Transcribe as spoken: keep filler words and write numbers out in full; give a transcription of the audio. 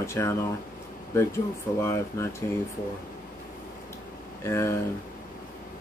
Channel, Big Joe for Life nineteen eighty-four. And.